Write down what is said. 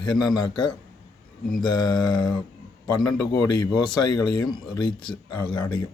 என்னன்னாக்கா இந்த 12 கோடி விவசாயிகளையும் ரீச் அடையும்.